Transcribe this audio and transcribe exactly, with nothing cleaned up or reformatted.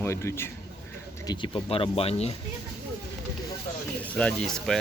Йдуть такі типу барабанні. Ззаді і спереду.